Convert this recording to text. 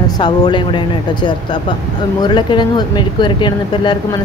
സവോളയും കൂടെയാണ് കേട്ടോ ചേർത്തത്. അപ്പം ഉരുളക്കിഴങ്ങ് മെഴുക്ക് പുരട്ടിയാണെന്ന് ഇപ്പോൾ എല്ലാവർക്കും.